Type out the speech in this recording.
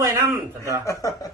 วยนำซั่นตัว